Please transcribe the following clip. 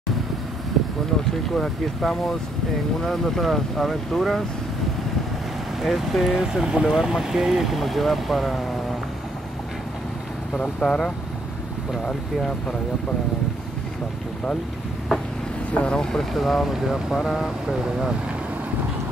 Bueno chicos, aquí estamos en una de nuestras aventuras. Este es el Boulevard Mackay, que nos lleva para Altara, para Altia, para allá, para Zapotal. Si agarramos por este lado nos lleva para Pedregal.